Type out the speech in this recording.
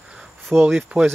Four-leaf poison.